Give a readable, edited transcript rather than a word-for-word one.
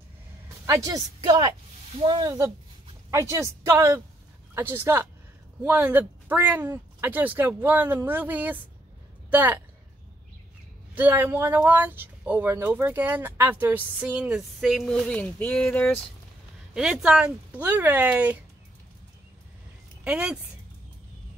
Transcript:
I just got one of the movies that I want to watch over and over again after seeing the same movie in theaters. And it's on Blu-ray. And it's